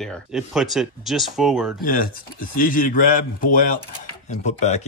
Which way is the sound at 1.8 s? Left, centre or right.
Left.